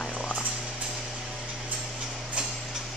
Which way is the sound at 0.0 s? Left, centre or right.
Centre.